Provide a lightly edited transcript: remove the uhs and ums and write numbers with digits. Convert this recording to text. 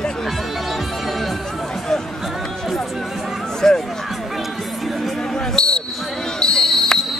16.